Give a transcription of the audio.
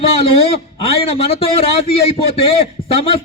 ఆయన మనతో రాజీ అయిపోతే సమస్త.